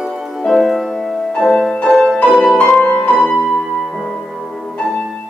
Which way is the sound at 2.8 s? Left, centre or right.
Left.